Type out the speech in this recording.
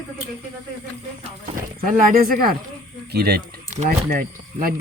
Sir, light আছে কার? কি light? Light, light, light.